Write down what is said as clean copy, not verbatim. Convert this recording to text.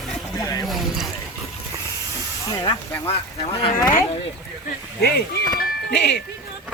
เหนื่อยปะ แสดงว่า เหนื่อยไหม นี่ นี่